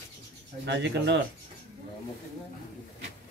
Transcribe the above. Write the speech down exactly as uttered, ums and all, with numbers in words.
Haji Kendor.